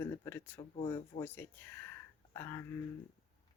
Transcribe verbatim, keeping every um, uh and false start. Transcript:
Вони перед собою возять. Ам,